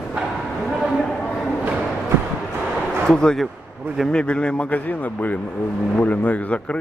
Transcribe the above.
Тут эти вроде мебельные магазины были, но их закрыли.